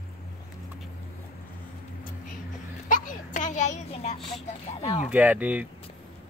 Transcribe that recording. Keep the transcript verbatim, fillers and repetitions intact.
Turns out you cannot put that What you got, dude?